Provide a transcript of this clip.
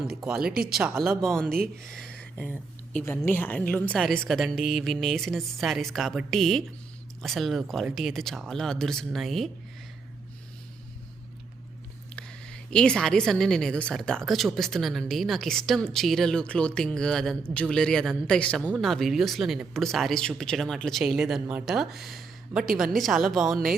Quality చాలా బాగుంది. ఇవన్నీ హ్యాండ్లూమ్ శారీస్ కదండి, ఇవి నేసిన శారీస్ కాబట్టి అసలు క్వాలిటీ అయితే చాలా అదురుసున్నాయి. ఈ శారీస్ అన్నీ నేను ఏదో సరదాగా చూపిస్తున్నానండి. నాకు ఇష్టం చీరలు, క్లోతింగ్, జ్యువెలరీ అదంతా ఇష్టము. నా వీడియోస్లో నేను ఎప్పుడు శారీస్ చూపించడం అట్లా చేయలేదన్నమాట. బట్ ఇవన్నీ చాలా బాగున్నాయి.